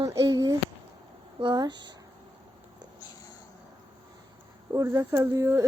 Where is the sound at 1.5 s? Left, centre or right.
Right.